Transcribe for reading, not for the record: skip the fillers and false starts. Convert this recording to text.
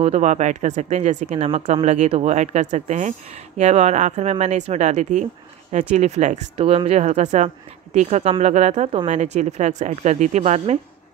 हो तो वो आप ऐड कर सकते हैं, जैसे कि नमक कम लगे तो वो ऐड कर सकते हैं। या और आखिर में मैंने इसमें डाली थी चिली फ्लेक्स, तो वो मुझे हल्का सा तीखा कम लग रहा था तो मैंने chilli flakes add कर दी थी बाद में।